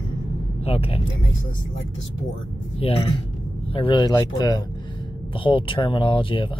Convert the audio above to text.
Okay. It makes us like the sport. Yeah. I really like the whole terminology of